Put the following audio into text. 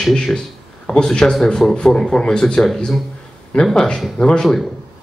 Ще щось, або сучасною формою соціалізму. Неважно, неважливо.